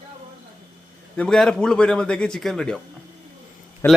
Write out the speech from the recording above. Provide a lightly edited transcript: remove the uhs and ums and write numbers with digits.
നമുക്ക് നേരെ പൂളിൽ പോയി വരുമ്പോഴത്തേക്ക് ചിക്കൻ റെഡിയാവും അല്ലേ?